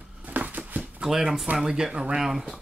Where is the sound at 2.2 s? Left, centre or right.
Centre.